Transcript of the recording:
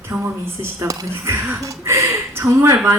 경험이 있으시다 보니까 정말 많이.